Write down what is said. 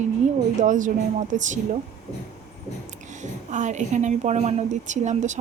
ওই 10 জনের মতো ছিল। আর এখানে আমি পরমান্ন দিচ্ছিলাম, তো।